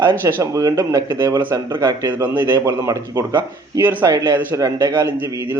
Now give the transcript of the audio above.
അതിനുശേഷം വീണ്ടും നെക്ക് ഇതേപോലെ സെൻറ്റർ കറക്റ്റ് ചെയ്തിട്ട് ഒന്ന് ഇതേപോലെ ഒന്ന് മടക്കി കൊടുക്കുക. ഈ ഒരു സൈഡിൽ ഏകദേശം 2.25 ഇഞ്ച് വീതിയിൽ.